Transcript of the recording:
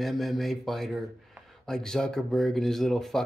MMA fighter like Zuckerberg and his little